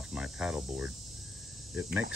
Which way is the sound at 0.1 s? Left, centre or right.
Centre.